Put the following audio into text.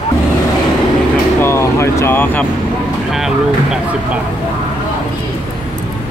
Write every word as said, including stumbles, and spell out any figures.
นี่ครับก็ห้อยจ้อครับ ห้าลูกแปดสิบบาท